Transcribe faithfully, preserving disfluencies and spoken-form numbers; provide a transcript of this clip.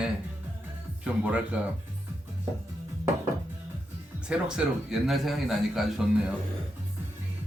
좀 뭐랄까 새록새록 옛날 생각이 나니까 아주 좋네요.